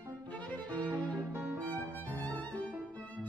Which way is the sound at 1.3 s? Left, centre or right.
Right.